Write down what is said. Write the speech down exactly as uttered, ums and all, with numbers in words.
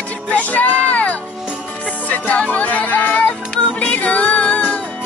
Du pêcheur, c'est un mauvais rêve, oublie-le.